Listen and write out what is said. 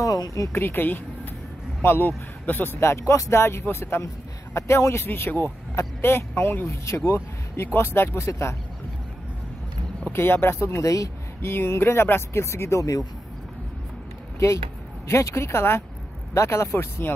Um clique aí, um alô da sua cidade. Qual cidade você tá? Até onde esse vídeo chegou? Até onde o vídeo chegou e qual cidade você tá? Ok, abraço todo mundo aí. E um grande abraço para aquele seguidor meu. Ok? Gente, clica lá, dá aquela forcinha.